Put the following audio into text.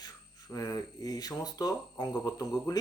এই সমস্ত অঙ্গ প্রত্যঙ্গগুলি।